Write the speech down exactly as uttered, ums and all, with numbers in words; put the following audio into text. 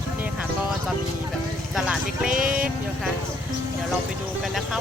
นี่ค่ะก็จะมีแบบตลาดเล็กๆอยู่ค่ะ เดี๋ยวเราไปดูกันนะคะ